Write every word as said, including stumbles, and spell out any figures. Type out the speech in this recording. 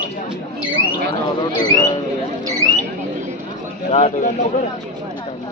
जा.